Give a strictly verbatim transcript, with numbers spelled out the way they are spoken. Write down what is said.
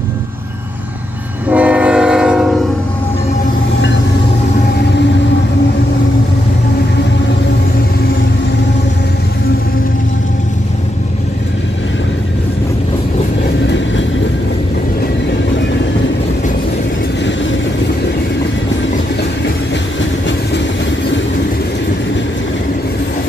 (no speech)